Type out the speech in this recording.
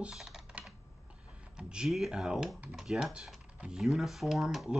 GL get uniform.